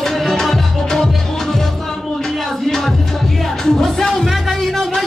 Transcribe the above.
Você não manda o conteúdo, eu sou a mulher, as rimas, isso aqui é tudo. Você é um merda e não manja.